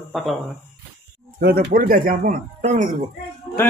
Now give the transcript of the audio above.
பார்க்கலாம் வாங்க. பொருட்காட்சி போங்க, டோக்கன் எடுத்துட்டு போ.